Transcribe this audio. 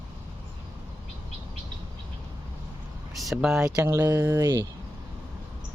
สบายจังเลย